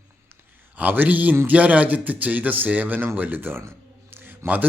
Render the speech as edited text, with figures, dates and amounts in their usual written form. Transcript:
അവർ ഈ ഇന്ത്യ രാജ്യത്ത് ചെയ്ത സേവനം വലുതാണ്. മദർ.